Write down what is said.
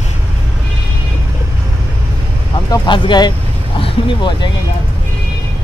हम तो फंस गए, हम नहीं पहुंचेंगे घर।